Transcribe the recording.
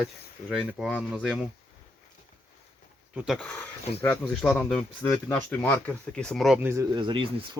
Вже і непогано на зиму. Тут так конкретно зайшла там, де ми посадили під наш той маркер, такий саморобний залізний.